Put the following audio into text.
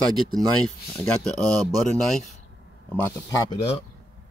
I get the knife. I got the butter knife. I'm about to pop it up.